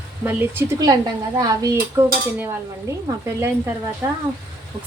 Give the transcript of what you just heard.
మళ్ళీ చితుకులు అంటాం కదా, అవి ఎక్కువగా తినేవాళ్ళమండి. మా పెళ్ళైన తర్వాత.